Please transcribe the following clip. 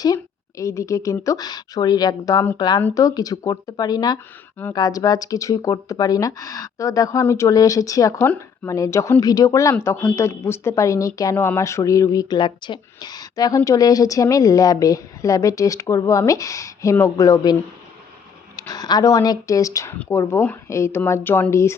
এইদিকে কিন্তু শরীর একদম ক্লান্ত, কিছু করতে পারি না, কাজ বাজ কিছুই করতে পারি না। তো দেখো আমি চলে এসেছি এখন, মানে যখন ভিডিও করলাম তখন তো বুঝতে পারিনি কেন আমার শরীর উইক লাগছে। তো এখন চলে এসেছি আমি ল্যাবে টেস্ট করব আমি হিমোগ্লোবিন, আরও অনেক টেস্ট করব, এই তোমার জন্ডিস।